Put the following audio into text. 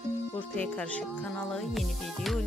Ortaya Karışık kanalı yeni video.